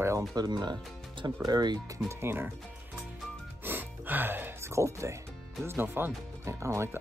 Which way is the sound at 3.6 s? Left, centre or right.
Right.